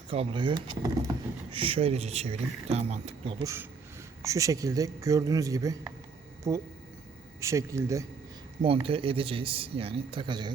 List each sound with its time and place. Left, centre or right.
0.1 s speech: right